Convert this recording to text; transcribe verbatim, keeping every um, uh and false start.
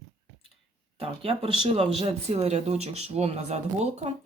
Так, я пришила вже цілий рядочок швом назад голка.